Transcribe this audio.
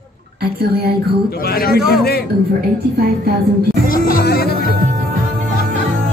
At L'Oréal Group, we help over 85,000 people.